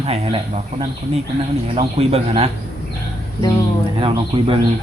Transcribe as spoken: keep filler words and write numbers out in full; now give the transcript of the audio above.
ให้ให้แหละว่าคนนั้นคนนี้คนนั้นคนนี้ให้ลองคุยเบิ่งหั้นนะ โดย ให้น้องลองคุยเบิ่ง